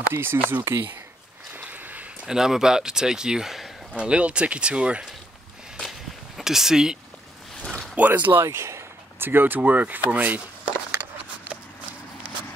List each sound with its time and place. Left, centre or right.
0.1 s speech: right
1.8 s a sound: right
2.2 s speech: centre
3.9 s speech: right
5.8 s walk: centre
7.6 s a sound: centre
8.0 s speech: right
9.2 s speech: right
9.6 s speech: right
11.5 s a sound: right